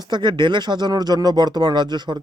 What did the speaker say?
রাস্তাকে ঢেলে সাজানোর জন্য বর্তমান রাজ্য সরকার।